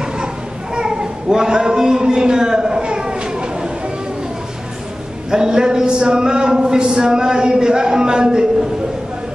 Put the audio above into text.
وحبيبنا الذي سماه في السماء بأحمد.